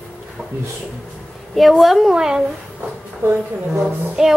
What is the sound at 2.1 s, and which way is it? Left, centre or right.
Speech, centre.